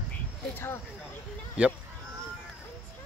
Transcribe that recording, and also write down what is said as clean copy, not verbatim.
They talk. Yep.